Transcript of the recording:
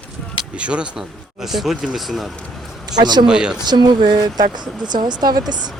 Еще раз надо? Сходим, если надо. Что нам А чому, бояться? Чому ви так до цього ставитесь?